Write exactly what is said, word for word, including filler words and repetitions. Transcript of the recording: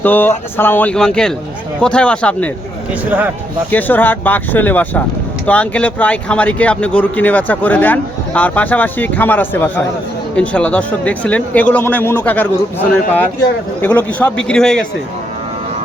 তো সালাম আলাইকুম আঙ্কেল, কোথায় বাসা আপনার? কেশরহাট। কেশরহাট বাকশৈলে বাসা। তো আঙ্কেলে প্রায় খামারিকে আপনি গরু কিনে বেচা করে দেন, আর পাশাপাশি খামার আছে বাসায় ইনশাল্লাহ। দর্শক দেখছিলেন, এগুলো মনে হয় মনু কাকার গরু, পিছনের পাহাড়, এগুলো কি সব বিক্রি হয়ে গেছে?